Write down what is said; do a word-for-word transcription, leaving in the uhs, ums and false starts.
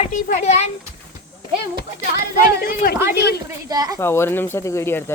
Forty, forty-one. ஏய், முப்பத்தி ஆறு. Forty-two, forty-three. இப்போ ஒரு நிமிஷத்துக்கு வீடியோ எடுத்த.